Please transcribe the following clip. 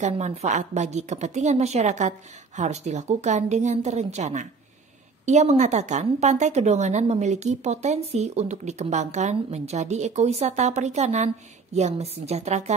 Manfaat bagi kepentingan masyarakat harus dilakukan dengan terencana. Ia mengatakan Pantai Kedonganan memiliki potensi untuk dikembangkan menjadi ekowisata perikanan yang mensejahterakan.